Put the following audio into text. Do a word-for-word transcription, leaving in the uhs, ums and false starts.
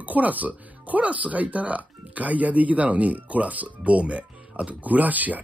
コラス。コラスがいたら外野でいけたのに、コラス、亡命。あと、グラシア。